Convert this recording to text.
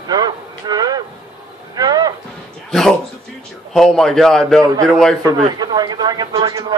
No. No. No. Oh my God, no. Get away from me. Get the ring, get the ring, get the ring, get the ring.